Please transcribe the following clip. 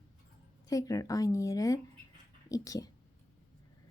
Tekrar aynı yere 2.